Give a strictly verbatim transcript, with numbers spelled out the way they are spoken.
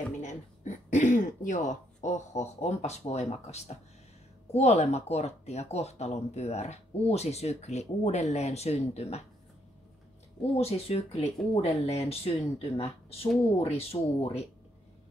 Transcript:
Joo, oho, onpas voimakasta. Kuolemakortti ja kohtalon pyörä. Uusi sykli, uudelleen syntymä. Uusi sykli, uudelleen syntymä. Suuri, suuri.